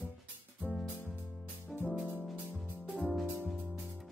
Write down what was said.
(no speech)